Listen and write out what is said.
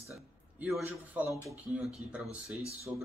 E hoje eu vou falar um pouquinho aqui para vocês sobre